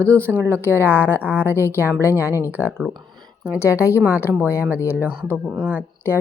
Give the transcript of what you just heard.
ദിവസങ്ങളിലൊക്കെ ഒരു 6, 6:30 ആകുമ്പോഴേ ഞാൻ എണീക്കാറുള്ളൂ. ചേട്ടായിക്ക് മാത്രം പോയാൽ മതിയല്ലോ. അപ്പോൾ അത്യാവശ്യം.